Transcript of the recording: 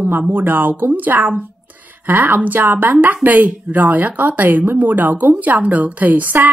Mà mua đồ cúng cho ông hả? Ông cho bán đắt đi rồi có tiền mới mua đồ cúng cho ông được. Thì sau.